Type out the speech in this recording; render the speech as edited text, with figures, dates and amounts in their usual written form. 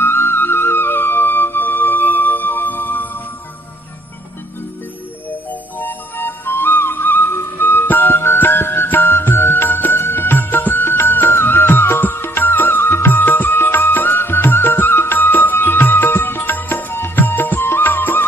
(no speech)